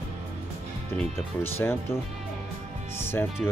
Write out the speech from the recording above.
30%,